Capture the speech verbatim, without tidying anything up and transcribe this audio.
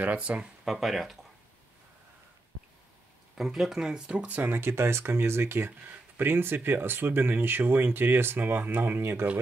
Разбираться по порядку. Комплектная инструкция на китайском языке в принципе особенно ничего интересного нам не говорит.